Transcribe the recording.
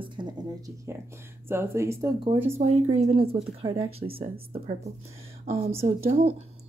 Kind of energy here. So you're still gorgeous while you're grieving is what the card actually says, the purple. So don't